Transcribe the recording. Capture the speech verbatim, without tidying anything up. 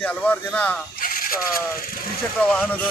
ಹಲವಾರು ಜನ ಆ, ದ್ವಿಚಕ್ರ ವಾಹನದ.